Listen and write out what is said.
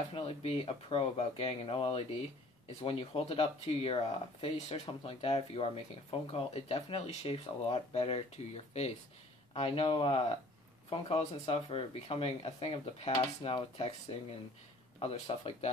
Definitely be a pro about getting an OLED is when you hold it up to your face or something like that. If you are making a phone call, it definitely shapes a lot better to your face. I know phone calls and stuff are becoming a thing of the past now with texting and other stuff like that.